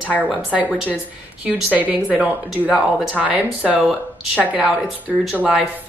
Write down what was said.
Entire website, which is huge savings. They don't do that all the time, so check it out. It's through July 5th.